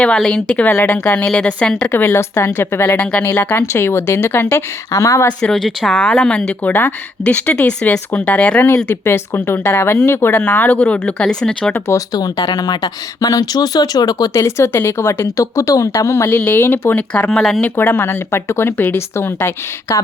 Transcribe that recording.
వాళ్ళ ఇంటికి వెళ్ళడం కానీ లేదా సెంటర్కి వెళ్ళొస్తా అని చెప్పి వెళ్ళడం కానీ ఇలా కానీ చేయవద్దు. ఎందుకంటే అమావాస్య రోజు చాలామంది కూడా దిష్టి తీసివేసుకుంటారు, ఎర్రనీళ్ళు తిప్పేసుకుంటూ ఉంటారు. అవన్నీ కూడా నాలుగు రోడ్లు కలిసిన చోట పోస్తూ ఉంటారనమాట. మనం చూసో చూడకో, తెలిసో తెలియక వాటిని తొక్కుతూ ఉంటాము. మళ్ళీ లేనిపోని కర్మలన్నీ కూడా మనల్ని పట్టుకొని పీడిస్తూ ఉంటాయి.